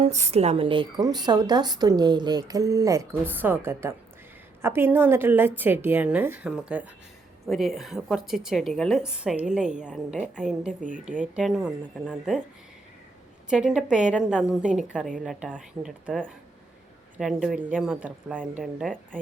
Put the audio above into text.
അസ്സലാമു അലൈക്കും. സൗദാസ് ദുനിയയിലേക്ക് എല്ലാവർക്കും സ്വാഗതം. അപ്പോൾ ഇന്ന് വന്നിട്ടുള്ള ചെടിയാണ്, നമുക്ക് ഒരു കുറച്ച് ചെടികൾ സെയിൽ ചെയ്യാണ്ട് അതിന്റെ വീഡിയോ ആയിട്ടാണ് വന്നിരിക്കുന്നത്. ചെടീന്റെ പേരെന്താണെന്നൊന്നും എനിക്കറിയില്ല കേട്ടോ. എന്റെ അടുത്ത് രണ്ട് വലിയ മദർ പ്ലാന്റ് ഉണ്ട്.